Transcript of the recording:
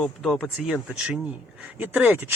до пацієнта чи ні? І третє,